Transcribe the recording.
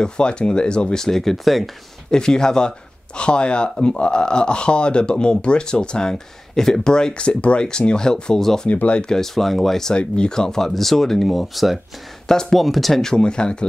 Fighting with it is obviously a good thing. If you have a harder but more brittle tang, if it breaks, it breaks and your hilt falls off and your blade goes flying away, so you can't fight with the sword anymore. So that's one potential mechanical